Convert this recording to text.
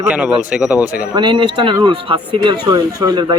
কেন বলছে এই কথা বলছে কেন? মানে এই স্থানের rules, first serial সোহেলের দায়িত্ব।